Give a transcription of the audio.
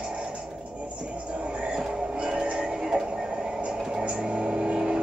It seems no matter.